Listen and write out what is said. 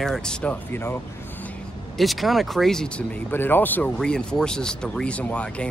Stuff, you know? It's kind of crazy to me, but it also reinforces the reason why I came.